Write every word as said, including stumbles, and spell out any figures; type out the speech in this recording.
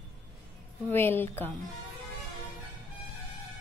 Welcome.